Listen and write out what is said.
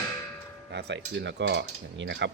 ใส่ขึ้นแล้วก็อย่างนี้นะครับ